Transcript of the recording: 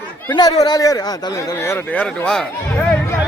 பின்னாடி ஒரு ஆள் ஏறு. தள்ளுங்க தள்ளுங்க, ஏறட்டு ஏறட்டு வா.